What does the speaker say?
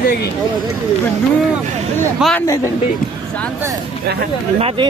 मान झंडी। शांत है।